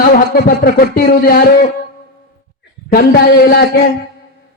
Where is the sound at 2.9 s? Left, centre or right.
Left.